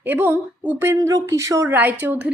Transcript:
এবং উপেন্দ্র কিশোর রায়চৌধুরী।